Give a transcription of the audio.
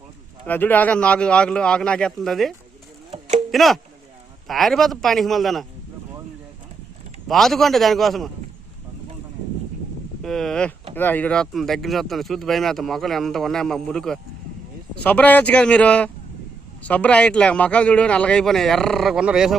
ఇలా చూడు, అలాగే నాకు ఆకులు ఆకు నాకేస్తుంది అది. తిను, పారిపోతుంది పనికి మళ్ళీ బాదుకోండి దానికోసం. ఇదా ఇది వస్తుంది, దగ్గర నుంచి వస్తుంది, చూస్తే భయం వేస్తుంది. మొక్కలు ఎంత ఉన్నాయమ్మా మురుకు. శుభ్రం అయ్యొచ్చు కదా మీరు, శుభ్రం అయ్యట్లే. మొక్కలు చూడు నల్లగైపోయినాయి, ఎర్రగా ఉన్న రేస.